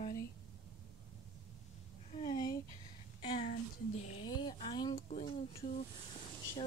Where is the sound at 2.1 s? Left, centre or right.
Centre.